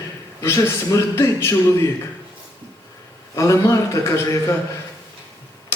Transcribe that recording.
Вже смердить чоловік. Але Марта каже, яка